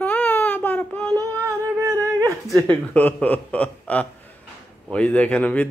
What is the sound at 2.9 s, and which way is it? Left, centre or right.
A man's voice, left.